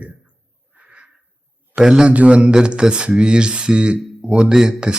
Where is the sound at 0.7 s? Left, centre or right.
Right.